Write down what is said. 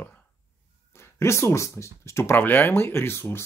Ресурсность, то есть управляемый ресурс.